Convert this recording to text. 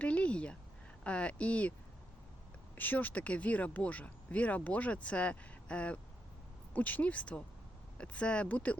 Релігія. І що ж таке віра Божа? Віра Божа – це учнівство, це бути